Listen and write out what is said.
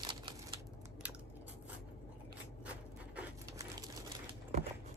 (no speech)